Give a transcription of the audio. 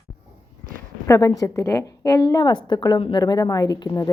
പ്രപഞ്ചത്തിലെ എല്ലാ വസ്തുക്കളും നിർമ്മിതമായിരിക്കുന്നത്.